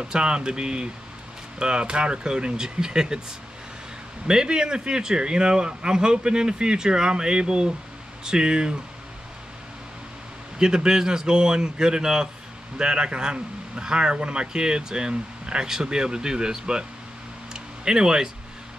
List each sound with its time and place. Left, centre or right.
0.0 s speech: right
4.3 s speech: right
10.6 s speech: right
17.5 s a sound: right